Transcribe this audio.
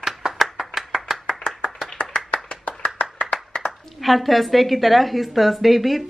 हर Thursday की तरह इस थर्सडे भी।